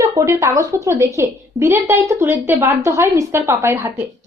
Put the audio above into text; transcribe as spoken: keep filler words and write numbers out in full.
কোর্টের কাগজপত্র দেখে বীরের দায়িত্ব তুলে দিতে বাধ্য হয় মিসকার পাপাইয়ের হাতে।